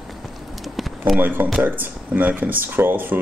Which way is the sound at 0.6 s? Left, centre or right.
Centre.